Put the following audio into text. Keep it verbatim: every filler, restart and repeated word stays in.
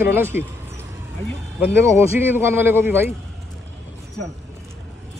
चलो ना इसकी, बंदे को होश ही नहीं है दुकान वाले को भी भाई। चल।